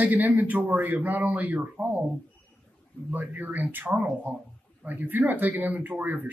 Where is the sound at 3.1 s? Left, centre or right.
Right.